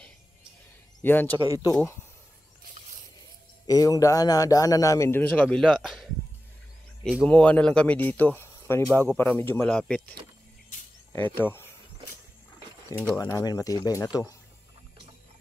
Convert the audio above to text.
Yan, tsaka ito oh. Eh yung daanan namin dun sa kabila. Eh gumawa na lang kami dito. Panibago para medyo malapit. Eto. Yung gawa namin, matibay na to.